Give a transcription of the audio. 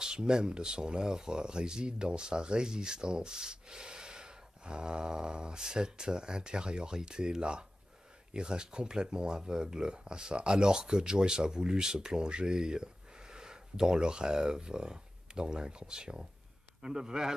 Même de son œuvre réside dans sa résistance à cette intériorité-là. Il reste complètement aveugle à ça, alors que Joyce a voulu se plonger dans le rêve, dans l'inconscient. And the